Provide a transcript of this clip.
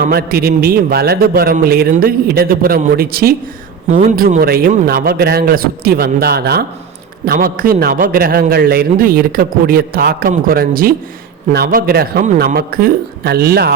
நம்ம திரும்பி வலதுபுறமிலிருந்து இடதுபுறம் முடித்து 3 முறையும் நவகிரகங்களை சுற்றி வந்தாதான் நமக்கு நவகிரகங்கள்ல இருந்து இருக்கக்கூடிய தாக்கம் குறைஞ்சி நவகிரகம் நமக்கு நல்ல.